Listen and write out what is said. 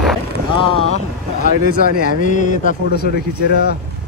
अहिले चाहिँ अनि हामी यता फोटोसोटो खिचेर।